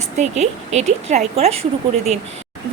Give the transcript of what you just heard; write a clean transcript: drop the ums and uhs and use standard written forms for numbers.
থেকেই এটি ট্রাই করা শুরু করে দিন।